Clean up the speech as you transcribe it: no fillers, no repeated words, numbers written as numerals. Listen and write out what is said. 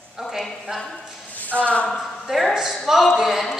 Okay, nothing. Their slogan